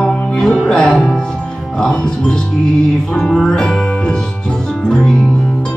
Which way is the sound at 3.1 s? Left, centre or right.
Centre.